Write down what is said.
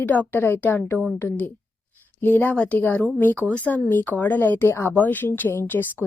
Doctor అయితే అంటూ ఉంటుంది, లీలావతి గారు మీకోసం మీ కోడలైతే అబార్షన్ చేయించేసుకుంది.